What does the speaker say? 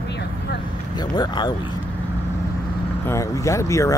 We are parked. Yeah, where are we? All right, we got to be around.